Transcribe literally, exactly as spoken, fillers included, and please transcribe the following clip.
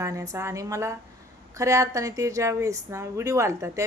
गाण्याचा. आणि मला खऱ्या अर्थाने ते ज्या वेळेस ना व्हिडिओ आलता त्या.